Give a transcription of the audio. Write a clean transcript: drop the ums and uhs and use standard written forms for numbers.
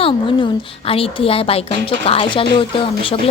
म्हणून. आणि इथे या बायकांचं काय चालू होतं, आम्ही सगळं.